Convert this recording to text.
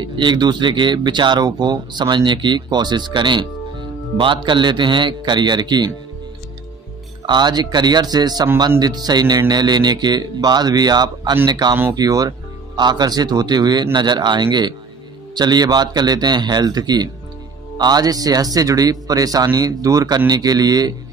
एक दूसरे के विचारों को समझने की कोशिश करें। बात कर लेते हैं करियर की। आज करियर से संबंधित सही निर्णय लेने के बाद भी आप अन्य कामों की ओर आकर्षित होते हुए नजर आएंगे। चलिए बात कर लेते हैं हेल्थ की। आज सेहत से जुड़ी परेशानी दूर करने के लिए।